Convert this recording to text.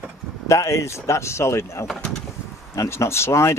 That's solid now, and it's not sliding.